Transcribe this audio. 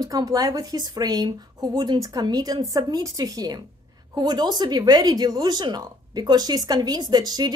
Comply with his frame, who wouldn't commit and submit to him, who would also be very delusional because she's convinced that she